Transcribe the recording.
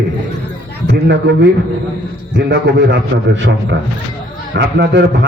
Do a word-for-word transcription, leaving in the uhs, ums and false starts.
জিন্দা কবির, জিন্দা কবির আপনাদের সন্তান, আপনাদের।